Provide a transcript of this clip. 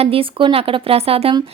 తీసుకొని అక్కడ ప్రసాదం.